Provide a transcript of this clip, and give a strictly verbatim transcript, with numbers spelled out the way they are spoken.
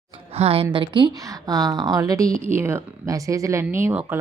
Hi అందరికీ. Already ఈ మెసేజ్లన్నీ ఒక.